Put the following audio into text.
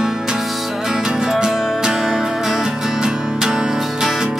Sun burns.